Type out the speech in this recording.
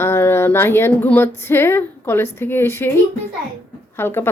আর নাহিয়ান ঘুমাচ্ছে কলেজ থেকে এসেই হালকা।